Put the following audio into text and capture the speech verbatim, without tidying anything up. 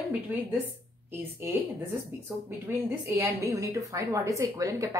Between this is A, this is B. So between this A and B, you need to find what is the equivalent capacitance.